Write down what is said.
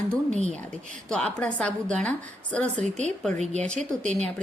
વાંધો નહીં આવે. તો આપણા સાબુદાણા સરસ રીતે પલળી ગયા છે, તો તેને આપણે